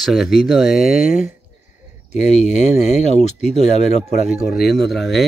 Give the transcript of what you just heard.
Solecito, ¿eh? Qué bien, ¿eh? Qué gustito ya veros por aquí corriendo otra vez.